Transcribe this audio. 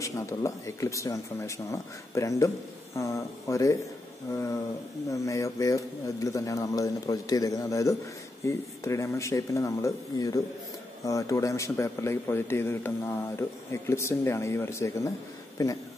ഡയമെൻഷനകത്തുള്ള eclipsed കൺഫർമേഷനുമാണ്. അപ്പോൾ രണ്ടും ഒരേ വേർ ഇതിൽ തന്നെയാണ് നമ്മളതിനെ പ്രൊജക്റ്റ് ചെയ്തേക്കുന്നത്. അതായത് ഈ 3 ഡയമെൻഷൻ ഷേപ്പിനെ നമ്മൾ ഈ ഒരു 2 ഡയമെൻഷൻ പേപ്പറിലേക്ക് പ്രൊജക്റ്റ് ചെയ്ത് കിട്ടുന്ന ആ ഒരു എക്ലിപ്സിന്റെയാണ് ഈ വരച്ചേക്കുന്നത്. പിന്നെ